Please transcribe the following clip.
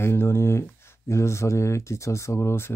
헤일런이 16살에 기차 사고로.